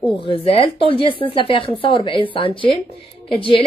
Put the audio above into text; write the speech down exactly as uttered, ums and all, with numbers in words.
وغزال. الطول ديال السلسلة فيها خمسة وأربعين سنتيم، كتجي على.